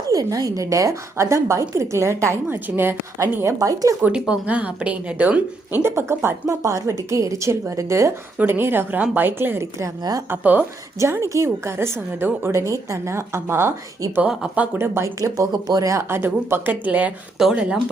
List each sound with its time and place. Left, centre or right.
0.1 s a woman's voice: right
3.6 s speech: right
4.1 s a woman's voice: centre
5.8 s a woman's voice: right
8.4 s a woman's voice: right
10.0 s speech: right
10.2 s a woman's voice: right
11.0 s a woman's voice: right
14.2 s a woman's voice: centre
14.8 s a woman's voice: right
15.2 s a woman's voice: right
17.3 s a woman's voice: centre